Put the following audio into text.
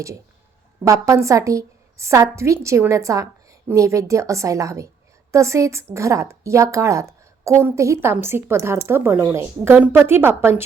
बाप्पांसाठी सात्विक जेवणाचा नैवेद्य असायला हवे. तसेच घरात या काळात कोणतेही तामसिक पदार्थ बनवू नये. गणपती बाप्पांची.